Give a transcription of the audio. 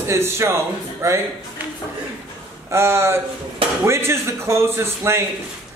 Is shown, right? Which is the closest length?